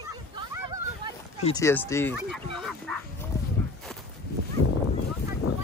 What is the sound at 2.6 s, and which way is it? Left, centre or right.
Bow-wow, centre.